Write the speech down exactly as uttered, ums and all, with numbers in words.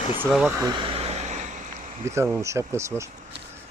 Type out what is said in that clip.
Kusura bakmayın. Bir tane onun şapkası var.